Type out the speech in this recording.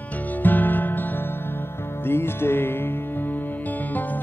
These days.